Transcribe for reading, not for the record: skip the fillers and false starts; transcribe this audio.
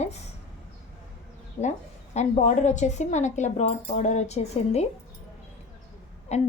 ఇలా. And border వచ్చేసి మనకి ఇలా బ్రాడ్ బార్డర్ వచ్చేసింది. అండ్.